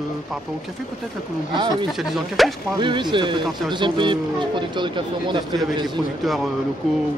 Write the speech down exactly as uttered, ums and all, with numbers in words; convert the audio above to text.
Par rapport au café peut-être, la Colombie, c'est Ah oui. spécialisé dans le café, je crois. Donc, Oui, oui, c'est ça peut être le deuxième pays intéressant de producteur de café au monde après le tester avec les Brésil. Producteurs euh, locaux.